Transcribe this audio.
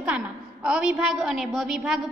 તાલુકામાં અ વિભાગ અને બ વિભાગ.